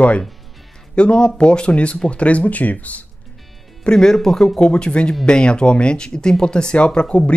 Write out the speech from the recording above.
Eu não aposto nisso por três motivos. Primeiro, porque o Cobalt vende bem atualmente e tem potencial para cobrir